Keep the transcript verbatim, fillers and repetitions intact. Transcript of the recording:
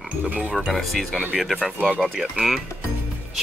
The move we're gonna see is gonna be a different vlog altogether. Mm?